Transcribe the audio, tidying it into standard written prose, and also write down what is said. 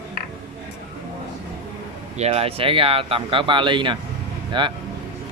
Vậy là sẽ ra tầm cỡ 3 ly nè. Đó.